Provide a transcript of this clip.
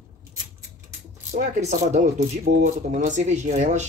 Então é aquele sabadão, eu tô de boa, tô tomando uma cervejinha relaxante.